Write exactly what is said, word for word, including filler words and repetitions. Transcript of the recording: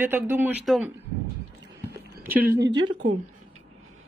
Я так думаю, что через недельку.